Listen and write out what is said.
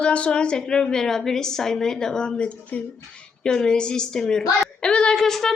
Ondan sonra tekrar beraberiz, saymaya devam edip görmenizi istemiyorum. Evet arkadaşlar.